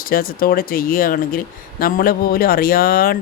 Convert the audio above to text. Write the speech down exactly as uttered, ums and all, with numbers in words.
വിശ്വാസത്തോടെ ചെയ്യുകയാണെങ്കിൽ നമ്മളെ പോലും അറിയാണ്ട്.